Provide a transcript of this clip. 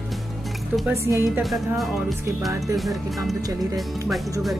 तो बस यहीं तक का था और उसके बाद घर के काम तो चल ही रहे, बाकी जो घर।